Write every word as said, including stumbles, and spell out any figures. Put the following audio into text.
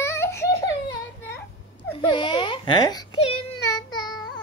হ্যাঁ। হ্যাঁ।